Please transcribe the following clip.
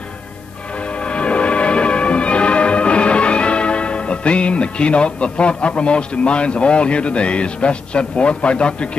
The theme, the keynote, the thought uppermost in minds of all here today is best set forth by Dr.